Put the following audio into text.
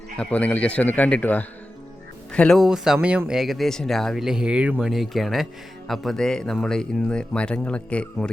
അപ്പോൾ നിങ്ങൾ ജസ്റ്റ് ഒന്ന് കണ്ടിട്ട് വാ. ഹലോ, സമയം ഏകദേശം രാവിലെ 7 മണിയൊക്കെയാണ്. അപ്പോൾ ദേ നമ്മൾ ഇന്ന് മരങ്ങളൊക്കെ.